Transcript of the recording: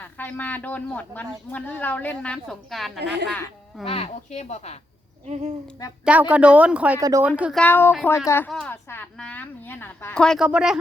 ใครมาโดนหมดเหมือนเราเล่นน้ำสงกรานต์นะป้า ป้าโอเคบ่ค่ะ แบบ เจ้าก็โดน ข้อยก็โดนคือเก่า ข้อยก็ ก็สาดน้ำอย่างเงี้ยนะป้า ข้อยก็บ่ได้